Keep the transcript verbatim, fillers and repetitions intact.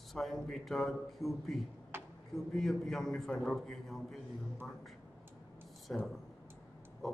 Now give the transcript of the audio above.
Sine beta Q P Q P अभी हमने find out किया यहाँ पे zero point seven.